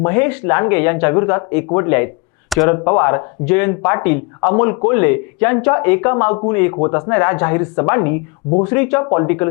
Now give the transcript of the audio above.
महेश लांडगे यांच्या विरोधात एकवटले आहेत. शरद पवार, जयंत पाटील, अमोल कोल्हे यांच्या एकामागून एक होत असणाऱ्या जाहीर सभांनी भोसरीच्या पॉलिटिकल